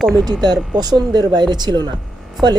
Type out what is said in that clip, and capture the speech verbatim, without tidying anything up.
Committee তার পছন্দের বাইরে ছিল না। ফলে।